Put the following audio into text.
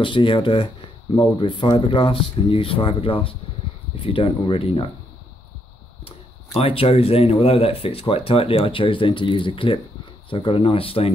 You'll see how to mould with fibreglass and use fibreglass if you don't already know. I chose then, although that fits quite tightly, I chose then to use a clip. So I've got a nice stainless.